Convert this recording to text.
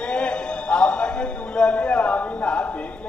আপনাকে দুলালি আর আমি না দেখলে।